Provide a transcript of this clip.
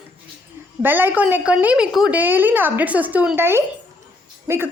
Bell icon నొక్కండి, మీకు daily నా అప్డేట్స్ వస్తూ ఉంటాయి. మీకు.